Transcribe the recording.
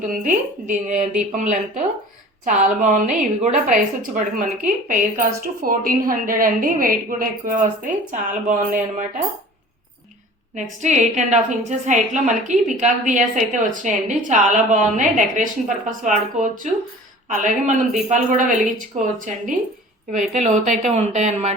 ఉంటుంది దీపం లెంత్. చాలా బాగున్నాయి. ఇవి కూడా ప్రైస్ వచ్చేపటికి మనకి పెయిర్ కాస్ట్ 1400 అండి. వెయిట్ కూడా ఎక్కువే వస్తాయి. చాలా బాగున్నాయి అనమాట. నెక్స్ట్ 8.5 ఇంచెస్ హైట్లో మనకి పికాక్ దియాస్ అయితే వచ్చినాయండి. చాలా బాగున్నాయి. డెకరేషన్ పర్పస్ వాడుకోవచ్చు. అలాగే మనం దీపాలు కూడా వెలిగించుకోవచ్చు అండి. ఇవైతే లోతు అయితే ఉంటాయి అన్నమాట.